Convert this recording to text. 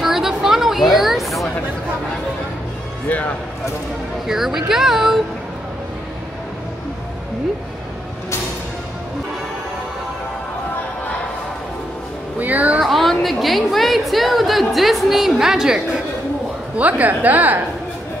Are the funnel ears. Yeah. Here we go. We're on the gateway to the Disney Magic. Look at that.